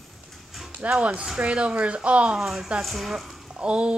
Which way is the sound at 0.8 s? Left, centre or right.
Right.